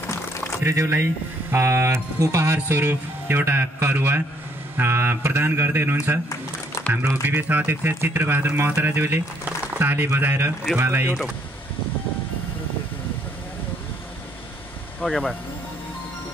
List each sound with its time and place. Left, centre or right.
0.6 s speech: right
2.5 s speech: right
7.2 s speech: right
15.0 s speech: centre